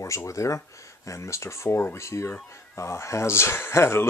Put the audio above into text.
Over there, and Mr. 4 over here has had a